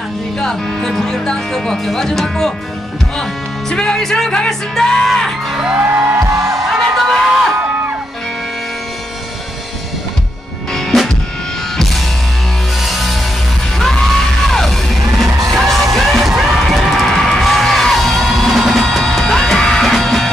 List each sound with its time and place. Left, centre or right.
0.4 s speech: centre
5.8 s music: right
6.7 s a sound: centre
10.7 s music: centre